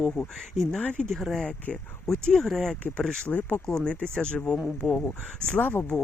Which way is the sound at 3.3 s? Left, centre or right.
Left.